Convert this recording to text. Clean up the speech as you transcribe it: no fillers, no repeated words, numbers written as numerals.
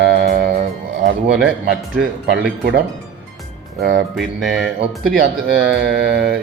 അതുപോലെ മറ്റ് പള്ളിക്കൂടം, പിന്നെ ഒത്തിരി.